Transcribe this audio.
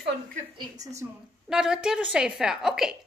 Købt en til Simone. Nå, det var det, du sagde før. Okay.